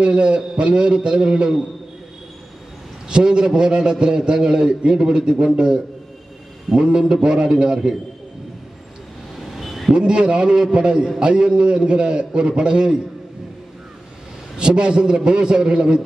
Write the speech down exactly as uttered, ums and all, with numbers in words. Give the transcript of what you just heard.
பல்வேறு தலைவர்களும் சுதந்திர போராட்டத்தில் தங்களை ஈடுபடுத்திக் கொண்டு முன்னின்று போராடினார்கள். இந்திய ராணுவ படை ஐஎன்ஏ என்கிற ஒரு படையை சுபாஷ் சந்திர போஸ் அவர்கள் அமைத்தார்.